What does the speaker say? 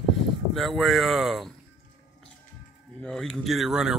That way, you know, he can get it running